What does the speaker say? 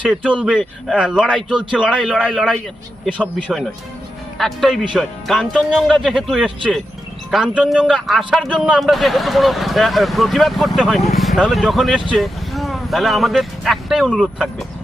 চলবে, লড়াই চলছে, লড়াই লড়াই লড়াই, এসব বিষয় নয়। একটাই বিষয়, কাঞ্চনজঙ্ঘা যেহেতু এসছে, কাঞ্চনজঙ্ঘা আসার জন্য আমরা যেহেতু কোনো প্রতিবাদ করতে হয়নি, তাহলে যখন এসছে তাহলে আমাদের একটাই অনুরোধ থাকবে।